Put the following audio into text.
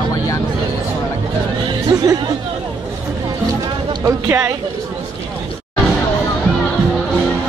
Hawaiano che suona la chitarra. Ok.